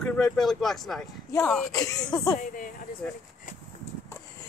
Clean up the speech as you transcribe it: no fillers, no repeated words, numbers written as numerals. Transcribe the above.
Red-bellied black snake. Yuck. Stay there. I just want to.